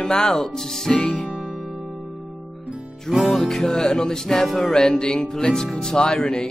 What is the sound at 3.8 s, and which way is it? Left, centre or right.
Speech, left.